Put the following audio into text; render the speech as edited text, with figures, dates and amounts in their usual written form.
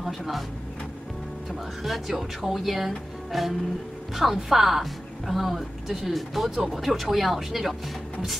后什么什么喝酒、抽烟，烫发，然后就是都做过。就抽烟哦，是那种不。